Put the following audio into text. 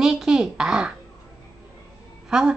Nick! Ah! Fala.